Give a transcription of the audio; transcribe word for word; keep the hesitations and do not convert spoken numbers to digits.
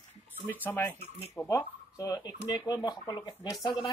সুমিত শৰ্মাই সেইখিনি ক'ব। চ' এইখিনিয়ে কৈ মই সকলোকে শুভেচ্ছা জনাই।